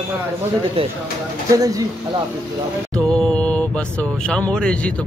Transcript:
मजे देते हैं। चलें जी, अल्लाह हाफिज़। तो बस शाम हो रही है जी, तो।